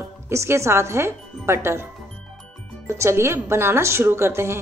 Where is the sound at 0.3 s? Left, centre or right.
Right.